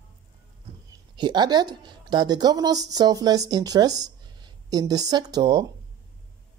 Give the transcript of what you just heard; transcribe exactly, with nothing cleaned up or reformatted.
He added that the governor's selfless interest in the sector.